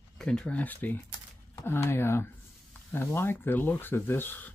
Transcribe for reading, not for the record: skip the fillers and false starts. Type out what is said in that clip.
Contrasty. I like the looks of this.